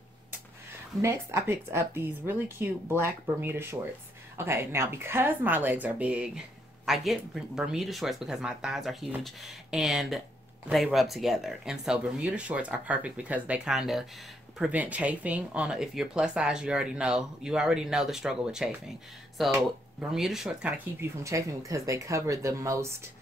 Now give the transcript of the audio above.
Next, I picked up these really cute black Bermuda shorts. Okay, now because my legs are big, I get Bermuda shorts because my thighs are huge and they rub together. And so Bermuda shorts are perfect because they kind of prevent chafing on, if you're plus size, you already know the struggle with chafing. So Bermuda shorts kind of keep you from chafing because they cover the most.